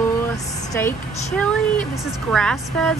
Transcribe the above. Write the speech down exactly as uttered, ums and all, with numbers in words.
Steak chili. This is grass-fed.